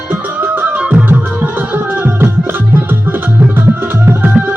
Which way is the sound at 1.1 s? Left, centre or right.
Right.